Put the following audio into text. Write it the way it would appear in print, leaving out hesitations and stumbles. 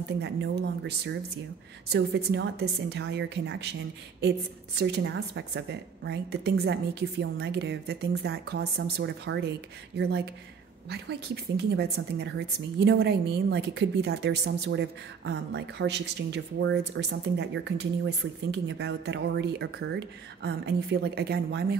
That no longer serves you. So if it's not this entire connection, it's certain aspects of it, right? The things that make you feel negative, the things that cause some sort of heartache. You're like, why do I keep thinking about something that hurts me? You know what I mean? Like, it could be that there's some sort of like harsh exchange of words or something that you're continuously thinking about that already occurred. And you feel like, again, why am I